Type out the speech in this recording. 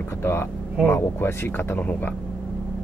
方は、まあ、お詳しい方の方が。